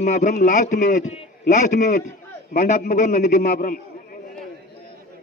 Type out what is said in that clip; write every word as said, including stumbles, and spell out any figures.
Thimmapuram last minute last minute Bandatmakur Nandi Thimmapuram.